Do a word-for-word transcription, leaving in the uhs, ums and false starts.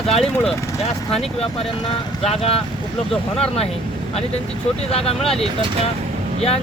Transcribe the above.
जाळीमुळं या स्थानिक व्यापाऱ्यांना जागा उपलब्ध होणार नाही आणि त्यांची छोटी जागा मिळाली तर त्या या.